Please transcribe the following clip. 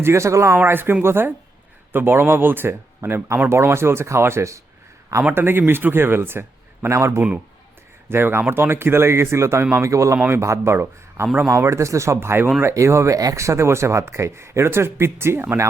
জিজ্ঞাসা করলাম আমার আইসক্রিম কোথায়, তো বড় মা বলছে, মানে আমার বড় মাসি বলছে খাওয়া শেষ, আমারটা নাকি মিষ্টু খেয়ে ফেলছে, মানে আমার বুনু। যাই হোক, আমার তো অনেক খিদে লেগে গেছিলো, তো আমি মামিকে বললাম মামি ভাত বাড়ো। আমরা মামা বাড়িতে আসলে সব ভাই বোনরা এইভাবে একসাথে বসে ভাত খাই। এটা হচ্ছে পিচ্চি, মানে।